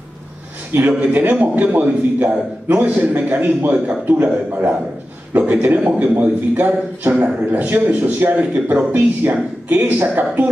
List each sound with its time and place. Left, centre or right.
0.7 s a man's voice: right